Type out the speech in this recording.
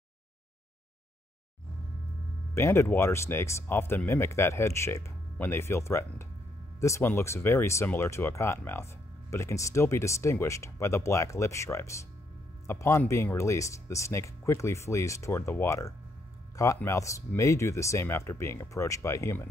Banded water snakes often mimic that head shape when they feel threatened. This one looks very similar to a cottonmouth, but it can still be distinguished by the black lip stripes. Upon being released, the snake quickly flees toward the water. Cottonmouths may do the same after being approached by humans.